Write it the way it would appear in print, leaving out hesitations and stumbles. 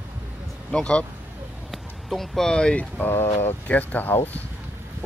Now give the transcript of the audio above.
น้องครับ ต้องไป guest house.